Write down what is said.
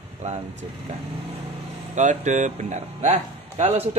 Lanjutkan. Kode benar. Nah, kalau sudah.